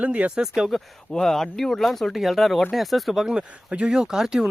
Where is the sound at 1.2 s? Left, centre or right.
Centre.